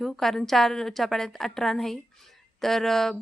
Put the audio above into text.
कारण 4च्या पाड्यात 18 नाही. तर.